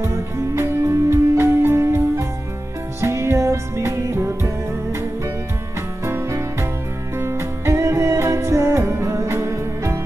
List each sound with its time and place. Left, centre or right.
0.0 s music: right
6.0 s music: right